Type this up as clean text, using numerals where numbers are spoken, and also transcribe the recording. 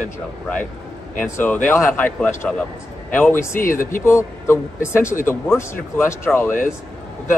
Syndrome, right? And so they all had high cholesterol levels. And what we see is that people, essentially the worse your cholesterol is,